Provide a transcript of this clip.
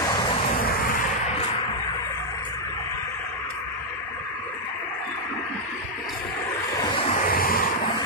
(no speech)